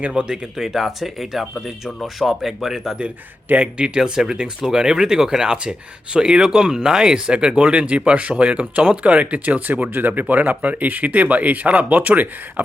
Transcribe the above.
এর মধ্যে কিন্তু এটা আছে। এটা আপনাদের জন্য সব একবারে তাদের tag details, everything, slogan, everything ওখানে আছে। সো এরকম নাইস একটা গোল্ডেন জিপার সহ এরকম চমৎকার একটি চেলসি বুট যদি আপনি পরেন, আপনার এই শীতে বা এই সারা বছরে।